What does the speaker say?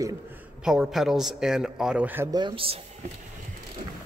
Power pedals and auto headlamps.